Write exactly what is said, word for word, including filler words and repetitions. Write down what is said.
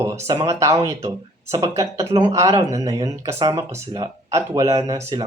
Sa mga taong ito, sapagkat tatlong araw na ngayon kasama ko sila at wala na silang.